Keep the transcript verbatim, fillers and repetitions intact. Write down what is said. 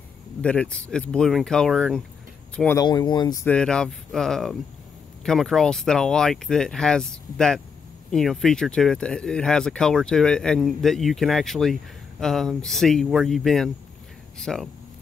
That it's, it's blue in color, and it's one of the only ones that I've um, come across that I like that has that, you know, feature to it, that it has a color to it and that you can actually um, see where you've been. So.